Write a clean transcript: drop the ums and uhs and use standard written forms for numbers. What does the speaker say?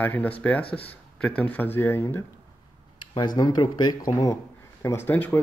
Das peças, pretendo fazer ainda, mas não me preocupei, como tem bastante coisa.